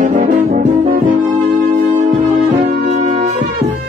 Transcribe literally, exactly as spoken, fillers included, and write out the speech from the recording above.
(no speech)